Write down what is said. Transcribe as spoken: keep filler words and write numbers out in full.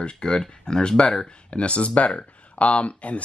There's good and there's better, and this is better. Um, and the